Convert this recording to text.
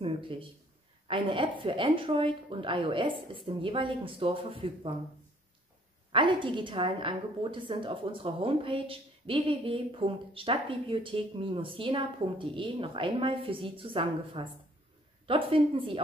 Möglich. Eine App für Android und iOS ist im jeweiligen Store verfügbar. Alle digitalen Angebote sind auf unserer Homepage www.stadtbibliothek-jena.de noch einmal für Sie zusammengefasst. Dort finden Sie